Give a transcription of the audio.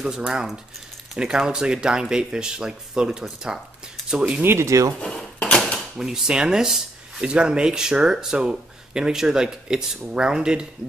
Goes around, and it kind of looks like a dying baitfish like floated towards the top. So what you need to do when you sand this is you got to make sure, like it's rounded.